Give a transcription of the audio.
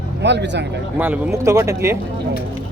माल बी चांगला आहे. माल मुक्त गोट्यातली आहे.